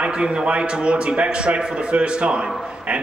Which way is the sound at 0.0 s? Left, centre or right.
Right.